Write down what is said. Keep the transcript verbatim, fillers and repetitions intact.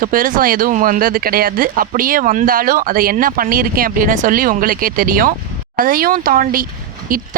பெருசாக எதுவும் வந்தது கிடையாது. அப்படியே வந்தாலும் அதை என்ன பண்ணியிருக்கேன் அப்படின்னு சொல்லி உங்களுக்கே தெரியும். அதையும் தாண்டி இத்தனை.